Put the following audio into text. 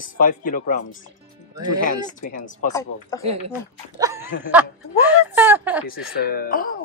5 kilograms. Two hands possible. What? This is the